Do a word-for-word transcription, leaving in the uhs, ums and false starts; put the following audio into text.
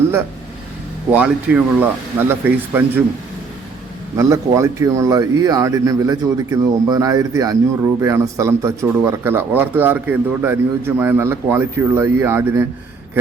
നല്ല ക്വാളിറ്റിയുമുള്ള, നല്ല ഫേസ് പഞ്ചും നല്ല ക്വാളിറ്റിയുമുള്ള ഈ ആടിന് വില ചോദിക്കുന്നത് ഒമ്പതിനായിരത്തി അഞ്ഞൂറ് രൂപയാണ്. സ്ഥലം തച്ചോട്, വർക്കല. വളർത്തുകാർക്ക് എന്തുകൊണ്ട് അനുയോജ്യമായ നല്ല ക്വാളിറ്റിയുള്ള ഈ ആടിന്.